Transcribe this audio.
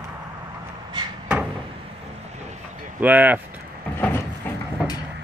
Left.